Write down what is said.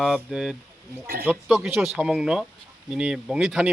Jotto kichu samungno nini bongni thani.